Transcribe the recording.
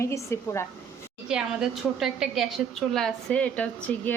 গেছি পুরা। এই যে আমাদের ছোট একটা গ্যাসের চুলা আছে, এটা হচ্ছে গিয়ে।